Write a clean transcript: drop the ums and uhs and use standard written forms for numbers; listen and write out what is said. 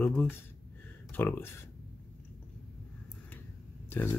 Booth? Photo booth. Does it